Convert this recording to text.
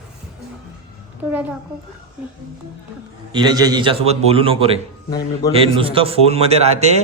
तुला दाखवू का? नाही. हिच्यासोबत बोलू नको रे. नाही, मी बोलत. हे नुसतं फोन मध्ये राहते.